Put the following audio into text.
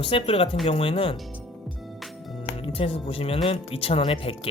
스냅도리 같은 경우에는 인터넷에서 보시면은 2,000원에 100개.